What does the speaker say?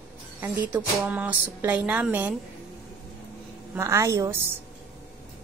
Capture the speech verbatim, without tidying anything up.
Andito po ang mga supply namin. Maayos.